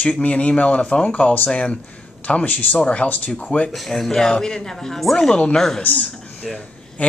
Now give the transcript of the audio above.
Shooting me an email and a phone call saying, Thomas, you sold our house too quick, and Yeah, we didn't have a house yet. we're a little nervous. Yeah.